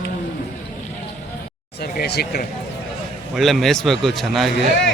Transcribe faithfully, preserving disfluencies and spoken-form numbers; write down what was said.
Sir, ಕೈ ಸಿಕ್ಕರೆ. ಒಳ್ಳೆ ಮೇಯಿಸ್ಬೇಕು ಚೆನ್ನಾಗಿ.